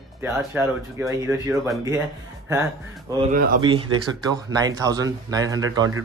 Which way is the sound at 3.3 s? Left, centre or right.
Right.